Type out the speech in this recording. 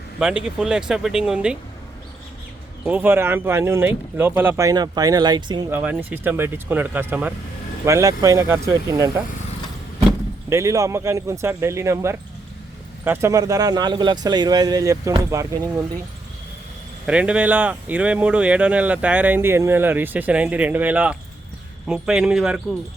బండికి full extra fitting ఉంది. Woofer, amp అన్నీ ఉన్నాయి. లోపల పైన లైట్సింగ్ అవన్నీ సిస్టమ్ పెట్టించుకున్నాడు కస్టమర్. 1 ల్యాక్ పైన ఖర్చు పెట్టిండంట. ఢిల్లీలో అమ్మకానికి ఉంది sir, Delhi number. Customer ధర 4,25,000 చెప్తుండు, బార్గెనింగ్ ఉంది. 2023 ఏడో నెలల తయారైంది, 8 నెలల రిజిస్ట్రేషన్ అయింది. 2038 వరకు.